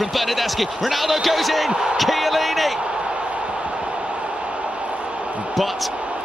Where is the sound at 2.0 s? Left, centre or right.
Centre.